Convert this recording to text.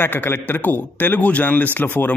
శాఖ కలెక్టర్కు తెలుగు జర్నలిస్టుల ఫోరం.